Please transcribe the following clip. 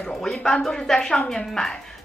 种，我一般都是在上面买。